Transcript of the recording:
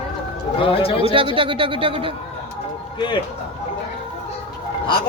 গুটা গুটা গুটা গুটা গুটা।